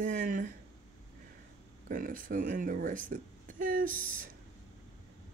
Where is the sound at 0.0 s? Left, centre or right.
Right.